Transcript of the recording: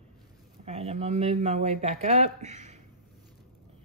All right, I'm gonna move my way back up.